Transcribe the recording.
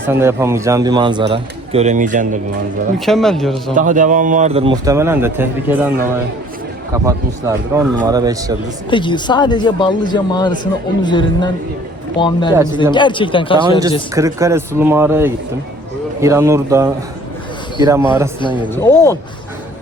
Sen de yapamayacağın bir manzara. Göremeyeceğin de bir manzara. Mükemmel diyoruz ama. Daha devam vardır muhtemelen de tehlikeden dolayı kapatmışlardır. 10 numara 5 yıldız. Peki sadece Ballıca Mağarası'na 10 üzerinden puan verdiğimizde gerçekten kaç Daha önce vereceğiz? Kırıkkale Sulu Mağara'ya gittim. Hiranur'da Hira mağarasına girdim. 10.